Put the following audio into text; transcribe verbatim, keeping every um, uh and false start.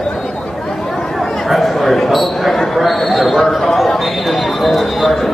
Wrestlers, double check your brackets. There were a couple of changes before we started.